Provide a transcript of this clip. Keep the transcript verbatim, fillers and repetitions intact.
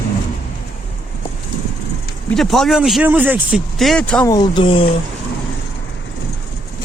Bir de pavyon ışığımız eksikti. Tam oldu.